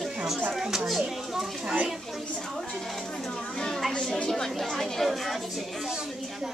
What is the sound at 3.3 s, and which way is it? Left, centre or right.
Speech, centre.